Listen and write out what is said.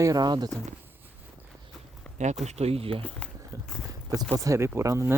Daję radę tam. Jakoś to idzie. Te spacery poranne.